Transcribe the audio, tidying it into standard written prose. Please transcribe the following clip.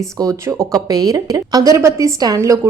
తీసుకోవచ్చు ఒక పెయిర్. అగరబత్తి స్టాండ్ లో.